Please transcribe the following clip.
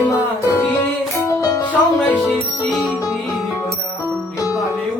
မာ ရှောင်းလိုက်ရှိစီ ဒီပါလေ။